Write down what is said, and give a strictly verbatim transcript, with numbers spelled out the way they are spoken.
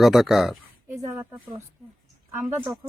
জায়গাটা কার? এই জায়গাটা প্রশ্ন আমরা দখল।